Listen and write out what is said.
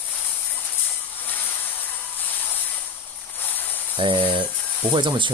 不会这么。